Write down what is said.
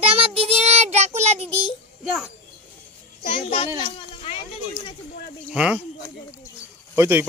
আমার দিদি না, ড্রাকুলা দিদি। হ্যাঁ, ওই তো।